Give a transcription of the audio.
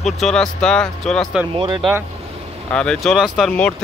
চৌরাস্তার মোড় এটা। আর এই চৌরাস্তার মোড়।